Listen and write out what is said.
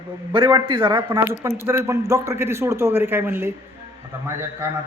बरे वाटते जरा, पण अजून पण तरी पण डॉक्टर कधी सोडतो वगैरे काय म्हणले? आता माझ्या कानात.